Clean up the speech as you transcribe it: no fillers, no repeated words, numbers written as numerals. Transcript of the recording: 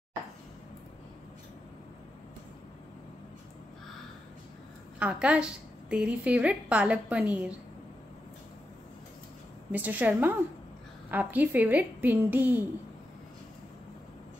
आकाश, तेरी favourite palak paneer. Mister Sharma, आपकी favourite भिंडी।